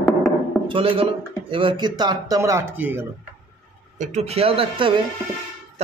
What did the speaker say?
চলে গেল। এবার কি তারটা আমরা আটকিয়ে গেল, একটু খেয়াল রাখতে হবে।